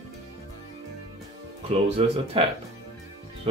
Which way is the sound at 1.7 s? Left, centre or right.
Right.